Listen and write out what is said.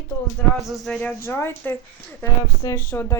То зразу заряджайте все, що дає.